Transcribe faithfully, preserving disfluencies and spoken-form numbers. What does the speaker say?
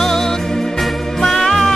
My.